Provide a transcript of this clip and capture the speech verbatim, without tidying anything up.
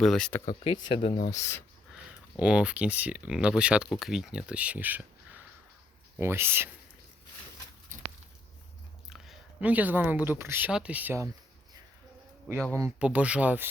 Билась така киця до нас. О, в кінці, на початку квітня, точніше. Ось. Ну, я з вами буду прощатися. Я вам побажаю.